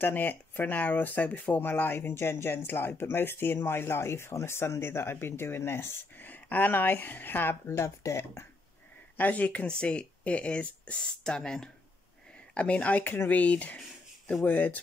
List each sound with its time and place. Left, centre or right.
0.0 s speech: left
6.1 s speech: left
9.1 s speech: left; by 11.7 s centre
12.5 s speech: left